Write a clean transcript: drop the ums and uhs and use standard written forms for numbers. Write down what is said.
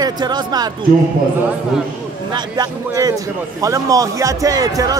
اعتراض مردود. جفت پا. نه، حالا ماهیت اعتراض.